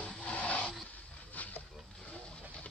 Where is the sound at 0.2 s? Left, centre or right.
Left.